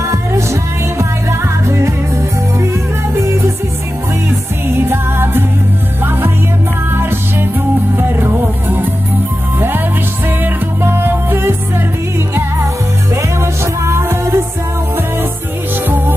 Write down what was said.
Nem vaidade, vinho, amigos e simplicidade. Lá vem a marcha do barroco, a descer do Monte Sardinha, pela estrada de São Francisco.